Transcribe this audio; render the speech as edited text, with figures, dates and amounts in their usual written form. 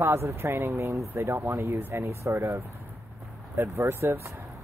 Positive training means they don't want to use any sort of aversives.